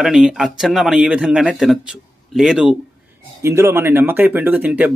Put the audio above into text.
అచ్చంగా మనం ఈ విధంగానే తినచ్చు. లేదు ఇందులో మన నిమ్మకాయ పిండుకు తింటే.